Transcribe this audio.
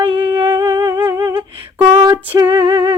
꽃을.